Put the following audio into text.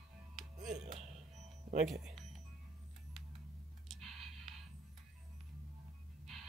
Okay.